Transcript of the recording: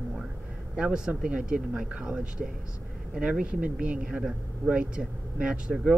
That was something I did in my college days. And every human being had a right to match their girl.